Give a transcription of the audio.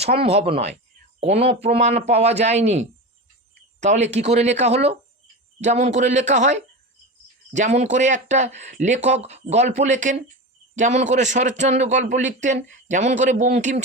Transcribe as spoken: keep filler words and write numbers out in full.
সম্ভব নয়, কোনো প্রমাণ পাওয়া যায়নি। তাহলে কি করে লেখা হলো? যেমন করে লেখা হয়, যেমন করে একটা লেখক গল্প লেখেন, যেমন করে শরৎচন্দ্র গল্প লিখতেন, যেমন করে বঙ্কিম।